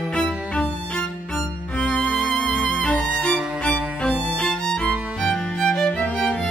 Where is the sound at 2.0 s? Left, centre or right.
Centre.